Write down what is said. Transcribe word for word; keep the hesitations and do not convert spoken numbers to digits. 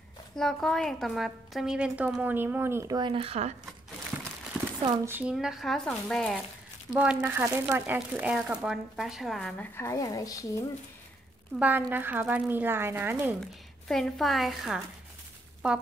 แล้วก็อย่างต่อมาจะมีเป็นตัวโมนิโมนิด้วยนะคะ สองชิ้นนะคะสองแบบบอลนะคะเป็นบอล แอล คิว แอล กับบอลปลาฉลามนะคะ อย่างละชิ้น bun นะคะ bun มีลายนะหนึ่งเฟรนช์ฟรายค่ะ ป๊อป